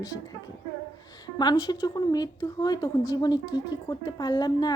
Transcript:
বেশি থাকে। মানুষের যখন মৃত্যু হয় তখন জীবনে কি কি করতে পারলাম না।